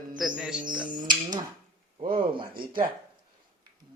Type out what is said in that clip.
തന്നെ ഇഷ്ടം. ഓ, മതിട്ടാ.